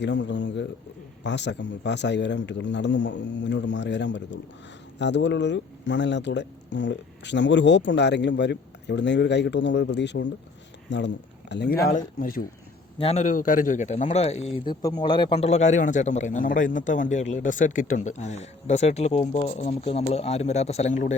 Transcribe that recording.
Kilometre നമുക്ക് പാസ്സായി വരാൻ പറ്റത്തുള്ളൂ, നടന്ന് മുന്നോട്ട് മാറി വരാൻ പറ്റത്തുള്ളൂ. അതുപോലുള്ളൊരു മണലിനകത്തൂടെ നമ്മൾ, പക്ഷെ നമുക്കൊരു ഹോപ്പുണ്ട്, ആരെങ്കിലും വരും, എവിടുന്നെങ്കിലും ഒരു കൈ കിട്ടുമെന്നുള്ളൊരു പ്രതീക്ഷ കൊണ്ട് നടന്നു, അല്ലെങ്കിൽ ആൾ മരിച്ചു പോകും. ഞാനൊരു കാര്യം ചോദിക്കട്ടെ, നമ്മുടെ ഇതിപ്പം വളരെ പണ്ടുള്ള കാര്യമാണ് ചേട്ടൻ പറയുന്നത്. നമ്മുടെ ഇന്നത്തെ വണ്ടികളിൽ ഡെസേർട്ട് കിറ്റുണ്ട്. ഡെസേർട്ടിൽ പോകുമ്പോൾ നമ്മൾ ആരും വരാത്ത സ്ഥലങ്ങളിലൂടെ.